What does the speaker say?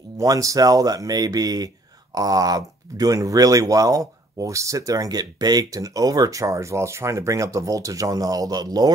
One cell that may be doing really well will sit there and get baked and overcharged while it's trying to bring up the voltage on all the lower